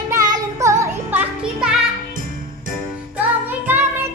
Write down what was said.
Talento ipakita. Kung ikaw may